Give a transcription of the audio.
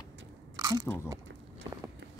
はい、どうぞ。